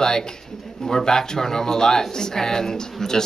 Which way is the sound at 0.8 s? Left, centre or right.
Centre.